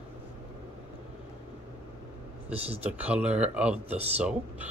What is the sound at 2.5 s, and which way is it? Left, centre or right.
Speech, right.